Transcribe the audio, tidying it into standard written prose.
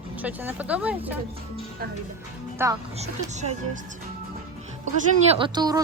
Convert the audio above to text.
Що, тебе не подобається? Так, що тут ще є? Покажи мені оту.